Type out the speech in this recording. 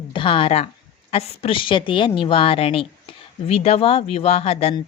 ಉದ್ಧಾರ, ಅಸ್ಪೃಶ್ಯತೆಯ ನಿವಾರಣೆ, ವಿಧವಾ ವಿವಾಹದಂಥ.